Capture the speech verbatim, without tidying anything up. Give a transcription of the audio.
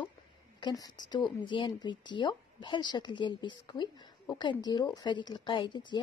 كنفتتو مزيان بيديا بحال الشكل ديال البسكوي، وكنديرو في هذيك القاعدة ديال.